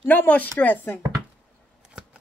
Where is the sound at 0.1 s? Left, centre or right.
Left.